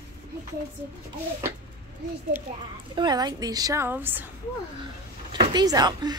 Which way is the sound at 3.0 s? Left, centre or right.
Centre.